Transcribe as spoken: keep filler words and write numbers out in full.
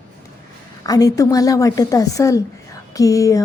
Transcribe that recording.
आणि तुम्हाला वाटत असेल की.